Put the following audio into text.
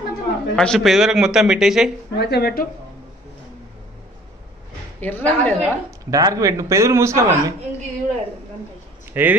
First పెదవులకు మొత్తం పెట్టేసాయి. నువ్వైతే పెట్టు. ఎర్ర లేదా? డార్క్ పెట్టు. పెదవులు మూసుకో మమ్మీ. ఇంక ఇది కూడా పెడదాం దానిపై. ఏది?